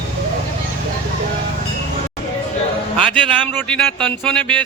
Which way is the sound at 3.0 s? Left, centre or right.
Centre.